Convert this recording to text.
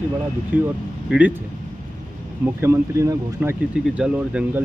बड़ा दुखी और पीड़ित है। मुख्यमंत्री ने घोषणा की थी कि जल और जंगल।